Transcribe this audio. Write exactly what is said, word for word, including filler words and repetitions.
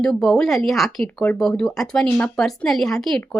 ಬೌಲಲ್ಲಿ ಹಾಕಿ ಇಟ್ಕೊಳ್ಬಹುದು ಅಥವಾ ನಿಮ್ಮ ಪರ್ಸ್ನಲ್ಲಿ ಹಾಕಿ ಇಟ್ಕೊಳ್ಬಹುದು.